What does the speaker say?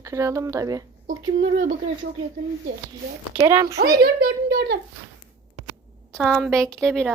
Kıralım da bir. O kömür ve bakıra çok yakın diyor. Kerem şu. Ay, gördüm gördüm gördüm. Tamam, bekle biraz.